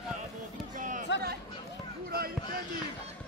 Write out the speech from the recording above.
Brawo, druga! Góra i Demir!